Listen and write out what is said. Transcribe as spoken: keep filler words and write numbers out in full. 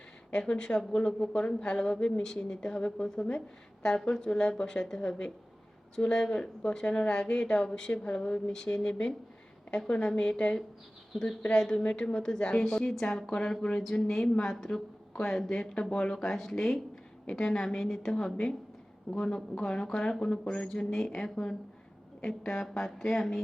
এখন সবগুলো উপকরণ ভালোভাবে মিশিয়ে নিতে হবে প্রথমে, তারপর চুলায় বসাতে হবে। চুলায় বসানোর আগে এটা অবশ্যই ভালোভাবে মিশিয়ে নেবেন। এখন আমি এটা দুই প্রায় দুই মিনিটের মতো জাল, বেশি জাল করার প্রয়োজন নেই, মাত্র কয়েক দু একটা বলক আসলেই এটা নামিয়ে নিতে হবে। ঘন ঘন করার কোনো প্রয়োজন নেই। এখন একটা পাত্রে আমি।